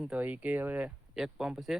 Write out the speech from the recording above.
તો એ કે હવે એક પંપ છે.